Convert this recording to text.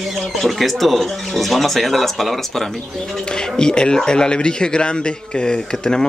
Porque esto pues va más allá de las palabras para mí. Y el alebrije grande que tenemos.